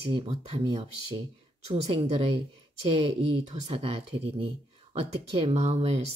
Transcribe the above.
못함이 없이 중생들의 제2도사가 되리니 어떻게 마음을.